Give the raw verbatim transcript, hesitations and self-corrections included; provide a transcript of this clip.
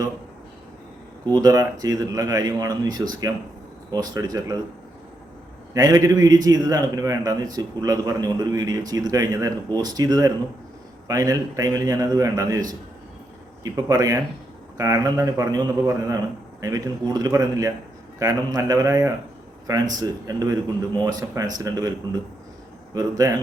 കൂതറ ചെയ്തിട്ടുള്ള കാര്യമാണെന്ന് വിശ്വസിക്കാം പോസ്റ്റർ അടിച്ചിട്ടുള്ളത്. ഞാൻ പറ്റിയൊരു വീഡിയോ ചെയ്തതാണ്, പിന്നെ വേണ്ടാന്ന് വെച്ച് ഫുൾ അത് പറഞ്ഞുകൊണ്ടൊരു വീഡിയോ ചെയ്ത് കഴിഞ്ഞതായിരുന്നു, പോസ്റ്റ് ചെയ്തതായിരുന്നു. ഫൈനൽ ടൈമിൽ ഞാനത് വേണ്ടാന്ന് ചോദിച്ചു. ഇപ്പോൾ പറയാൻ കാരണം എന്താണ്, പറഞ്ഞു വന്നപ്പോൾ പറഞ്ഞതാണ്. അതിനെപ്പറ്റി കൂടുതൽ പറയുന്നില്ല. കാരണം നല്ലവരായ ഫാൻസ് രണ്ടുപേർക്കുണ്ട്, മോശം ഫാൻസ് രണ്ടുപേർക്കുണ്ട്. വെറുതെ.